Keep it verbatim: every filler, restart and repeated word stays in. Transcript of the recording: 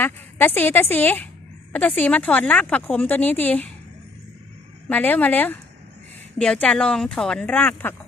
ตาสีตาสี ตาสีมาถอนรากผักขมตัวนี้ที มาเร็วมาเร็ว เดี๋ยวจะลองถอนรากผักขม